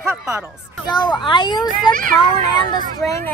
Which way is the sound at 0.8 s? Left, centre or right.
Centre.